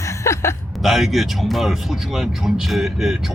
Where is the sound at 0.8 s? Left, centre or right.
Centre.